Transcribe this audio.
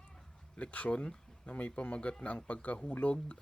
Leksyon na may pamagat na ang pagkahulog.